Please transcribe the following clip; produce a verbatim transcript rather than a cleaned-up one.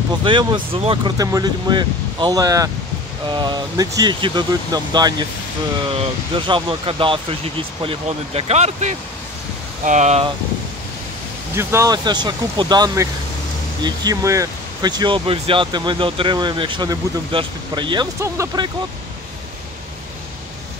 Познайомилися з двома крутими людьми, але е, не ті, які дадуть нам дані з е, державного кадастру чи якісь полігони для карти. Е, дізналися, що купу даних, які ми хотіли би взяти, ми не отримаємо, якщо не будемо держпідприємством, наприклад.